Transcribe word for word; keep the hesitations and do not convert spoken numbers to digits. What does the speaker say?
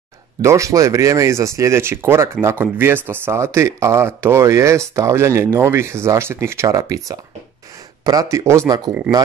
Došlo je vrijeme i za sljedeći korak nakon dvjesto sati, a to je stavljanje novih zaštitnih čarapica. Prati oznaku.